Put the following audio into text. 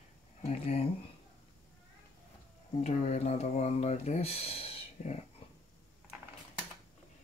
Again, do another one like this. Yeah.